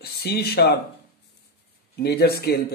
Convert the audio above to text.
C sharp major scale पे।